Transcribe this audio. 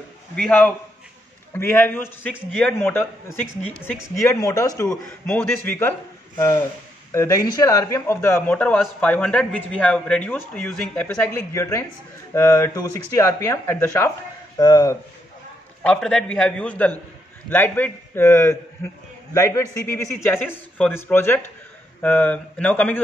We have used six geared motors to move this vehicle. The initial RPM of the motor was 500, which we have reduced using epicyclic gear trains to 60 RPM at the shaft. After that, we have used the lightweight CPVC chassis for this project. Now coming to